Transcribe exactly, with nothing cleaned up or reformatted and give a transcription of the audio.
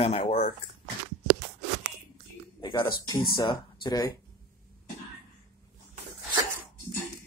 At my work. They got us pizza today.